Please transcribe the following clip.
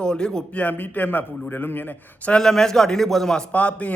တော်လေးကိုပြန်ပြီးတဲမှတ်ဖို့လိုတယ်လို့မြင်တယ်။ဆန်လမက်စ်ကဒီနေ့ပွဲစဉ်မှာစပါးသင်း